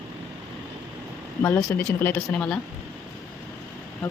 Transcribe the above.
మళ్ళీ వస్తుంది, చినుకులు అయితే వస్తున్నాయి మళ్ళీ.